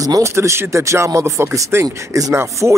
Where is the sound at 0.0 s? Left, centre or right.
Right.